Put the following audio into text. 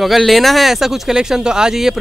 तो अगर लेना है ऐसा कुछ कलेक्शन तो आ जाइए।